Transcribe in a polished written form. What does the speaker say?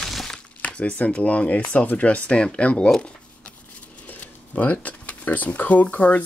because they sent along a self-addressed stamped envelope. But there's some code cards.